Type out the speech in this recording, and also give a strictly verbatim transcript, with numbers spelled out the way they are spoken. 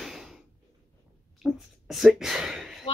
Six.